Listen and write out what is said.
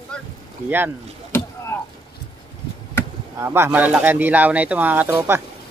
Yan. Aba, malalaki ang dilawan na ito mga katropa.